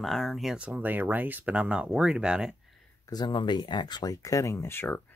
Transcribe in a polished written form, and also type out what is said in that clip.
Iron hits them, they erase, but I'm not worried about it because I'm going to be actually cutting the shirt.